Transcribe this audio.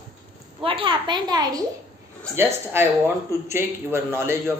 What happened, Daddy? Just I want to check your knowledge of